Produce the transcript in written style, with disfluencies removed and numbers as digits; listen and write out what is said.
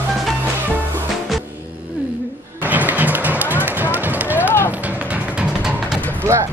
Flat.